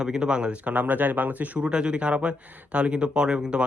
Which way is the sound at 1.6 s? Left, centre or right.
Right.